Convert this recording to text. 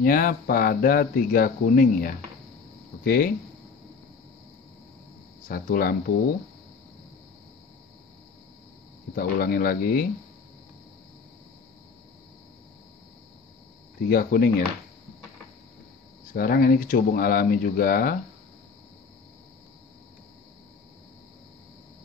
Pada tiga kuning ya. Oke. Satu lampu. Kita ulangi lagi. Tiga kuning ya. Sekarang ini kecubung alami juga.